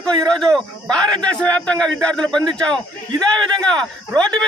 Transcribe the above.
ఈరోజు భారతదేశ వ్యాప్తంగా విద్యార్థులు బంధించాం. ఇదే విధంగా రోడ్డు మీద.